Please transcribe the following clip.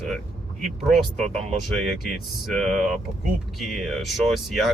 І просто там, може, якісь покупки, щось.